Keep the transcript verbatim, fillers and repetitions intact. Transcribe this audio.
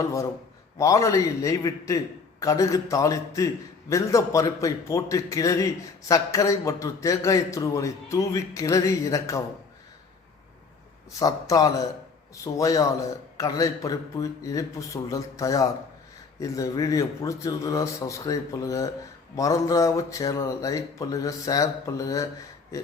வரும். வாணலியில் நெய்விட்டு கடுகு தாளித்து வெந்த பருப்பை போட்டு கிளறி சர்க்கரை மற்றும் தேங்காய் துருவலை தூவி கிளறி இறக்கவும். சத்தான சுவையான கடலைப்பருப்பு இனிப்பு சுண்டல் தயார். இந்த வீடியோ பிடிச்சிருந்ததுன்னா சப்ஸ்கிரைப் பண்ணுங்கள். மறந்துடாமல் சேனலை லைக் பண்ணுங்கள், ஷேர் பண்ணுங்கள்.